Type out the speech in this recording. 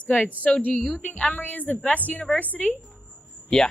Good. So do you think Emory is the best university? Yeah.